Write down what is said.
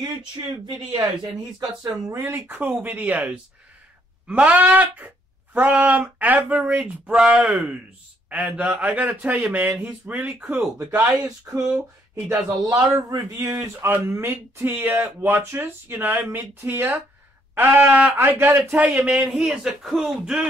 YouTube videos, and he's got some really cool videos. Mark from Average Broz. And I got to tell you, man, he's really cool. The guy is cool. He does a lot of reviews on mid-tier watches, you know, mid-tier. I got to tell you, man, he is a cool dude.